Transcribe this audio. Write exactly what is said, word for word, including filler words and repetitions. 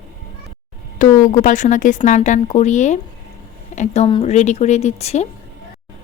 তো গোপাল সোনাকে স্নান টান করিয়ে একদম রেডি করে দিচ্ছি।